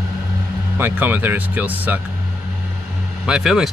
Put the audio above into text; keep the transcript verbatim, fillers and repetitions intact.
My commentary skills suck. My filming